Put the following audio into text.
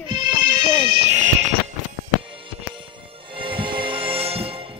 Good.